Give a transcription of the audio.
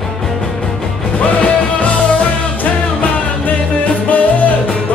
Well, all around town, my name is Mud.